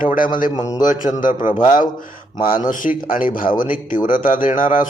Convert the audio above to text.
आठवड्यामध्ये मंगळचंद्र प्रभाव मानसिक आणि भावनिक तीव्रता देणारा.